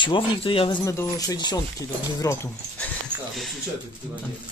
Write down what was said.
Siłownik to ja wezmę do 60, do wywrotu. Tak, do przyczepy, która nie.